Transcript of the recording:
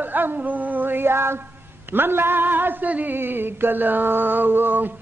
الأمر يا من لا شريك له.